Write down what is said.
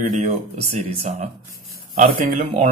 Video series ആണ്. ആർക്കെങ്കിലും